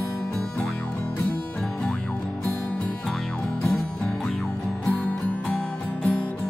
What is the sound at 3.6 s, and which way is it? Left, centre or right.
Music, centre.